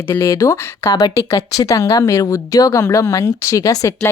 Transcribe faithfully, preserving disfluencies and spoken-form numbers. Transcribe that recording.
లేదు. కాబట్టి ఖచ్చితంగా మీరు ఉద్యోగంలో మంచిగా సెటిల్.